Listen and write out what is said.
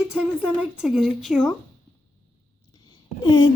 Temizlemek de gerekiyor.